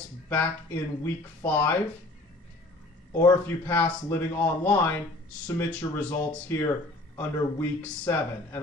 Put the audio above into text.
Back in week 5. Or if you pass Living Online, submit your results here under week 7. And